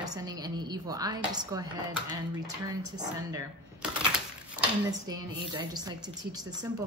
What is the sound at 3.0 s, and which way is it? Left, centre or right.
Speech, centre.